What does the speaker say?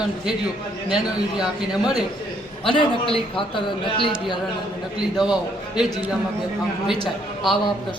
થેલીઓ nano urea આપીને મળે અને નકલી ખાતર, નકલી બિયારણ અને નકલી દવાઓ એ જિલ્લામાં બેફામ વેચાય, આવા પ્રશ્નો.